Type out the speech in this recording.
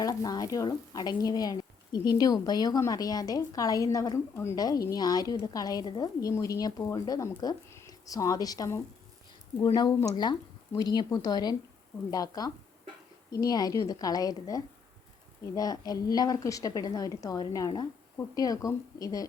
നാരുകളും അടങ്ങിയവയാണ്. ഇതിന്റെ ഉപയോഗം അറിയാതെ കളയുന്നവരും ഉണ്ട്. ഇനി ആരും ഇത് കളയരുത്. ഈ മുരിങ്ങപ്പൂ കൊണ്ട് നമുക്ക് സ്വാദിഷ്ടവും ഗുണവുമുള്ള മുരിങ്ങപ്പൂ തോരൻ ഉണ്ടാക്കാം. ഇനി ആരും ഇത് കളയരുത്. ഇത് എല്ലാവർക്കും ഇഷ്ടപ്പെടുന്ന ഒരു തോരനാണ്. കുട്ടികൾക്കും ഇത്.